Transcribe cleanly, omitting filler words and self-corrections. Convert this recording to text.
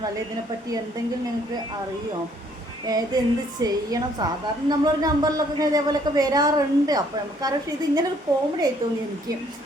അല്ലെ ഇതിനെപ്പറ്റി എന്തെങ്കിലും നിങ്ങൾക്ക് അറിയോ? ഇത് എന്ത് ചെയ്യണം? സാധാരണ നമ്മളൊരു നമ്പറിലൊക്കെ ഇങ്ങനെ ഇതേപോലെയൊക്കെ വരാറുണ്ട്. അപ്പോൾ നമുക്കറിയാം. പക്ഷേ ഇത് ഇങ്ങനെ ഒരു കോമഡി ആയി തോന്നി എനിക്ക്.